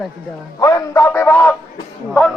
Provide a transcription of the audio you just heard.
গোয়েন্দা বিভাগ।